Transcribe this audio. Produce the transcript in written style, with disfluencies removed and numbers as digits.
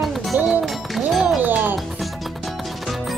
Been here yet.